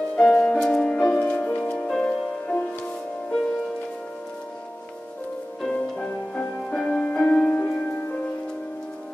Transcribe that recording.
(no speech)